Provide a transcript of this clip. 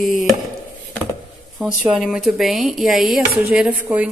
Funcione muito bem. E aí a sujeira ficou